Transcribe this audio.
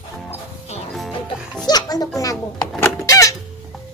Ayo, siap untuk menabung.